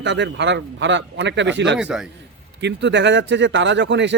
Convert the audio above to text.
তাদের ভাড়া অনেকটা বেশি লাগছে, কিন্তু দেখা যাচ্ছে যে তারা যখন এসে